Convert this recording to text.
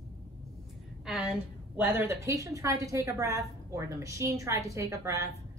And whether the patient tried to take a breath or the machine tried to take a breath,